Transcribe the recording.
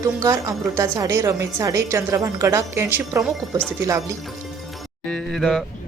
तुंगार, अमृता झाडे, रमेश झाडे, चंद्रभान गडाख यांची प्रमुख उपस्थिती लाभली. इथं.